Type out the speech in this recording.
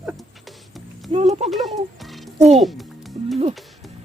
Lalapag lang oh. Oh! Ala.